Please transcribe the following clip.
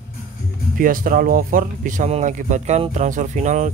Bias terlalu over bisa mengakibatkan transfer final.